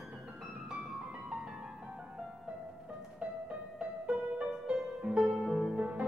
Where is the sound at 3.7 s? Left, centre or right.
Centre.